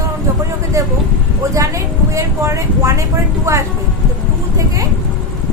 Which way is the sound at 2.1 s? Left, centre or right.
Right.